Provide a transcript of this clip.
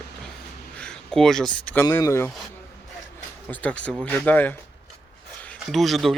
Кожа з тканиною. Ось так все виглядає. Дуже доглядає.